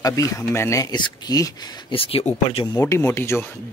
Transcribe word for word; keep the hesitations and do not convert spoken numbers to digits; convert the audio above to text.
अभी हम मैंने इसकी इसके ऊपर जो मोटी मोटी जो।